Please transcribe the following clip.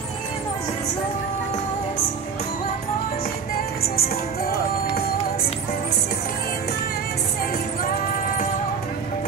Menino Jesus, o amor de Deus nos conduz. Esse clima é sem igual.